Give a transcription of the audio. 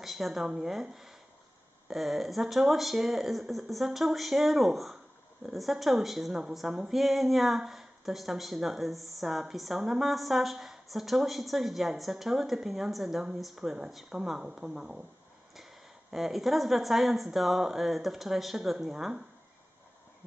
Świadomie, zaczął się ruch. Zaczęły się znowu zamówienia, ktoś tam się zapisał na masaż, zaczęło się coś dziać, zaczęły te pieniądze do mnie spływać pomału, pomału. I teraz wracając do wczorajszego dnia.